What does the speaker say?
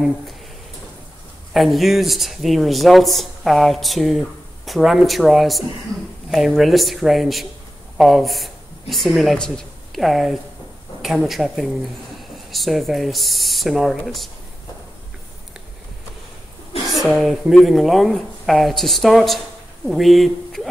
And used the results to parameterize a realistic range of simulated camera trapping survey scenarios. So moving along, to start, we